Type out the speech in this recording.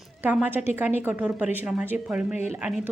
कामाच्या ठिकाणी कठोर परिश्रमाचे फळ मिळेल आणि.